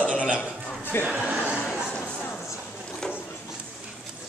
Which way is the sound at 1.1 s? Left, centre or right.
Right.